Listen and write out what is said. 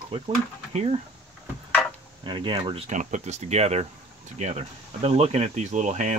Quickly here. And again, we're just going to put this together. I've been looking at these little hand